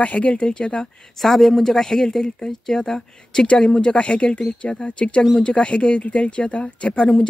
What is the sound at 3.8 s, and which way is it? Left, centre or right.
Speech, left.